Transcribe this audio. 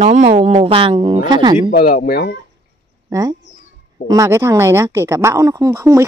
Nó màu vàng khác hẳn. Bao giờ méo. Đấy. Mà cái thằng này nhá, kể cả bão nó không mấy.